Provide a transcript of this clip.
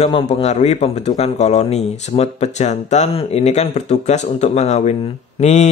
Mempengaruhi pembentukan koloni. Semut pejantan ini kan bertugas untuk mengawini